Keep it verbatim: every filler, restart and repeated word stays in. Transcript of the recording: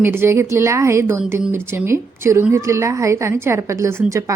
मिरच्या घेतलेल्या आहेत, दोन तीन मिरच्या मी चिरून घेतलेल्या आहेत आणि चार पाच लसूणच्या.